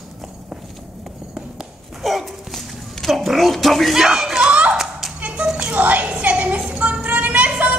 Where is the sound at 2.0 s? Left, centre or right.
Centre.